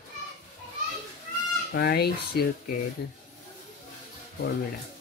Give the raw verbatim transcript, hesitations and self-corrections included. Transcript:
Pi circle formula.